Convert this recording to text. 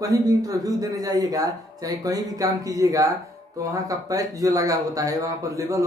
कहीं भी इंटरव्यू देने जाइएगा, चाहे कहीं भी काम कीजिएगा, तो वहाँ का पैच जो लगा होता है, वहाँ पर लेबल।